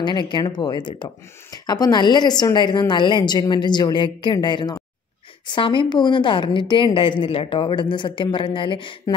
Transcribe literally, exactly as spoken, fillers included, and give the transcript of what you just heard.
അങ്ങനെയൊക്കെയാണ് പോയത് കേട്ടോ. അപ്പോൾ നല്ല രസമുണ്ടായിരുന്നു, നല്ല എൻജോയ്മെൻറ്റും ജോളിയൊക്കെ ഉണ്ടായിരുന്നു. സമയം പോകുന്നത് അറിഞ്ഞിട്ടേ ഉണ്ടായിരുന്നില്ല കേട്ടോ അവിടെ നിന്ന് സത്യം പറഞ്ഞാൽ.